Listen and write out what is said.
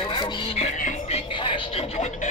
Can you be cast into an